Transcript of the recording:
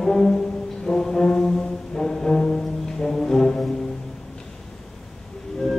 (no speech)